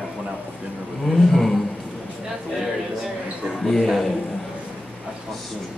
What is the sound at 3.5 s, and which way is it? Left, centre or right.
Speech, centre.